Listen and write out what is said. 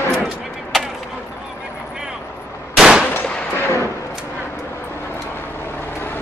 Make it count. Come on, make it count.